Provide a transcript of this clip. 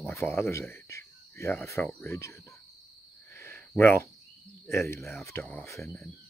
My father's age. Yeah, I felt rigid. Well, Eddie laughed off, and